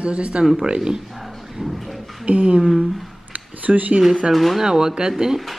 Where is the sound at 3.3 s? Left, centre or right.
Right.